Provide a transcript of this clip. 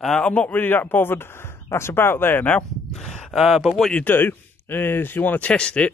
I'm not really that bothered. That's about there now. But what you do is you want to test it.